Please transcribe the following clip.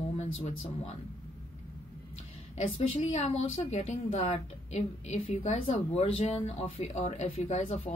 Moments with someone. Especially, I'm also getting that if you guys are virgin or if you guys are